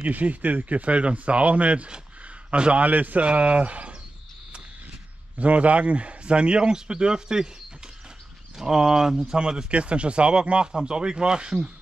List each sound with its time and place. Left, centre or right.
0.0 s speech: right
2.8 s speech: right
5.4 s speech: right; by 7.4 s centre
8.5 s speech: centre
9.7 s speech: right